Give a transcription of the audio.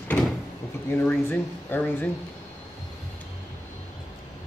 We'll put the inner rings in, O-rings in.